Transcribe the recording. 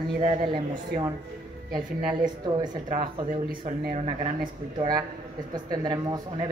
Unidad de la emoción. Y al final esto es el trabajo de Uli Solnero, una gran escultora. Después tendremos un